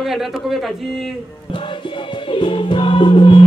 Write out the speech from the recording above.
Togenderete kobeka chi.